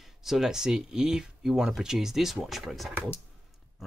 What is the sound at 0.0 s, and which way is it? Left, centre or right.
Speech, centre.